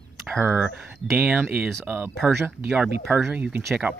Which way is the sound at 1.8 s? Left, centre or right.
Right.